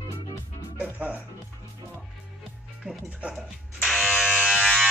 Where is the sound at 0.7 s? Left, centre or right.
Right.